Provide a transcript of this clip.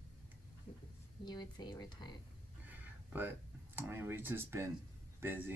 You would say we're tired. But, I mean, we've just been busy.